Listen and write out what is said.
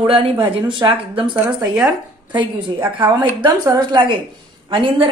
મૂળાની ભાજીનું શાક એકદમ સરસ તૈયાર થઈ ગયું છે. આ ખાવામાં એકદમ સરસ લાગે. આની અંદર.